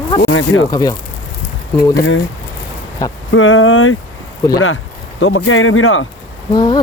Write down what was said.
ไงพี่น้อง งูครับพี่น้อง งู เฮ้ย ครับ เฮ้ย คุณล่ะ ตัวบักใหญ่เลยพี่น้อง ว้า